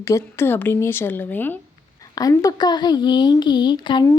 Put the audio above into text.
கெத்து அப்படின்னே சொல்லுவேன். அன்புக்காக ஏங்கி.